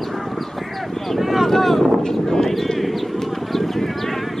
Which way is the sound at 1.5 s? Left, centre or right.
Centre.